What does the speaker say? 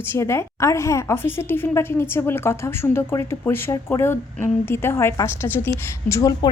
গুছিয়ে দেয়। আর হ্যাঁ, অফিসে টিফিন বাটি নিচ্ছে বলে কথা, সুন্দর করে একটু পরিষ্কার করেও দিতে হয়। পাশটা যদি ঝোল পড়ে।